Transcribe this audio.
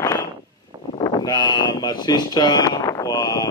Na masista wa.